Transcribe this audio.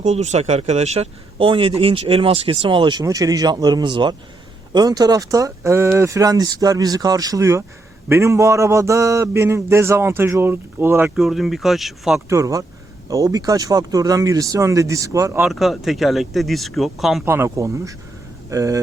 Olursak arkadaşlar, 17 inç elmas kesim alaşımlı çelik jantlarımız var. Ön tarafta fren diskler bizi karşılıyor. Benim bu arabada benim dezavantajı olarak gördüğüm birkaç faktör var. O birkaç faktörden birisi, önde disk var. Arka tekerlekte disk yok. Kampana konmuş.